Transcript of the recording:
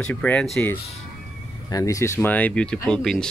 Si Francis. And this is my beautiful pinsan.